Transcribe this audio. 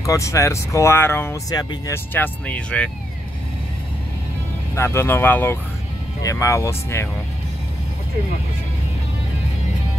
Kočner s Kolárom musia byť nešťastní, že na Donovaloch je málo snehu.